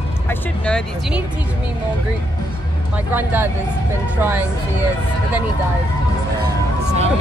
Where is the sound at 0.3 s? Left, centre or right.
Centre.